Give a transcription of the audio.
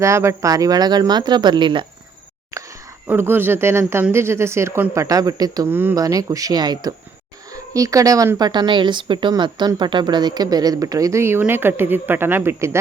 But ಪಾರಿವಾಳಗಳು ಮಾತ್ರ ಬರಲಿಲ್ಲ. ಹುಡುಗರ ಜೊತೆ, ನನ್ನ ತಮ್ಮದಿರ ಜೊತೆ ಸೇರ್ಕೊಂಡು ಪಟ ಬಿಟ್ಟು ತುಂಬಾ ಖುಷಿ ಆಯಿತು. ಈ ಕಡೆ ಒಂದು ಪಟನ ಇಳಿಸ್ಬಿಟ್ಟು ಮತ್ತೊಂದು ಪಟ ಬಿಡೋದಕ್ಕೆ ಬೇರೆದು ಬಿಟ್ಟರು. ಇದು ಇವನೇ ಕಟ್ಟಿದ್ದ ಪಟನ ಬಿಟ್ಟಿದ್ದ.